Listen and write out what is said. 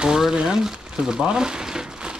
Pour it in to the bottom.